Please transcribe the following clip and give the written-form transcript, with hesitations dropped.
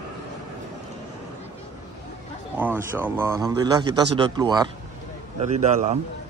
Masya Allah, alhamdulillah kita sudah keluar dari dalam.